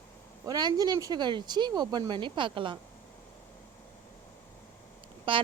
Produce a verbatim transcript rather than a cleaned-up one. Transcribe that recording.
ஒரு அஞ்சு நிமிஷம் கழித்து ஓப்பன் பண்ணி பார்க்கலாம்.